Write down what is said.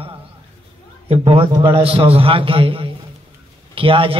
एक बहुत बड़ा सौभाग्य है कि आज।